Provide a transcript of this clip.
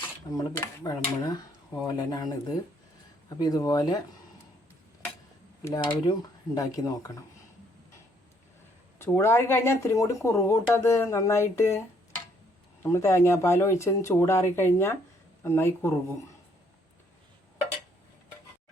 നമ്മൾ വിളമ്പണ ഓലനാണിത്. അപ്പോൾ ഇതുപോലെ എല്ലാവരും ഉണ്ടാക്കി നോക്കണം. ചൂടാറി കഴിഞ്ഞാൽ ഇത്തിരി കൂടി കുറുകൂട്ടത് നന്നായിട്ട്. നമ്മൾ തേങ്ങാപ്പാൽ ഒഴിച്ച് ചൂടാറി കഴിഞ്ഞാൽ നന്നായി കുറുകും.